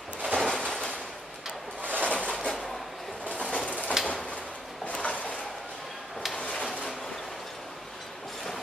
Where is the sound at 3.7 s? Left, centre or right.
Left.